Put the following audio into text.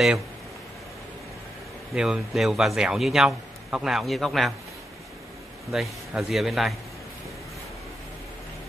Đều đều và dẻo như nhau, góc nào cũng như góc nào. Đây là rìa bên này.